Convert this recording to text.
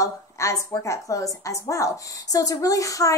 as workout clothes as well. So it's a really high